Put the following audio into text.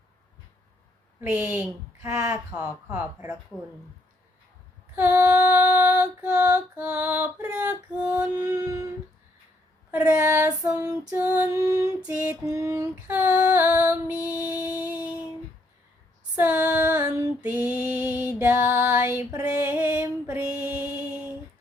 เพลงข้าขอขอบพระคุณ ข้าขอขอบพระคุณ พระทรงจุนจิตข้ามี สันติได้เปรมปรี